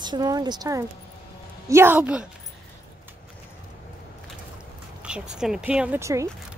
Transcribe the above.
For the longest time. Yub! Chick's gonna pee on the tree.